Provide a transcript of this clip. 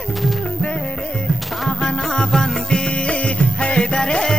सहना बंदी हैदरे।